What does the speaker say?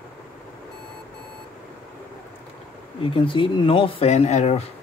You can see no fan error.